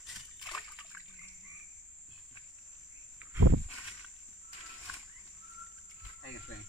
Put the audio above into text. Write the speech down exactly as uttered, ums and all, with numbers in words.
Hay.